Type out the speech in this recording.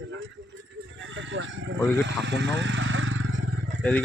ওদিকে ঠাকুরনগর, এদিকে।